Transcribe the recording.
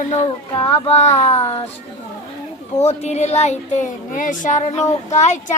নৌকা বাস, পতির লাইতে নেশার নৌকায়।